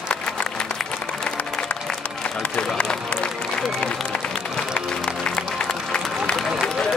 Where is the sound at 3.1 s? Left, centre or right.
Left.